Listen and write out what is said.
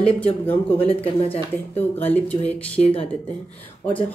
गालिब जब गम को गलत करना चाहते हैं तो गालिब जो है एक शेर गा देते हैं, और जब।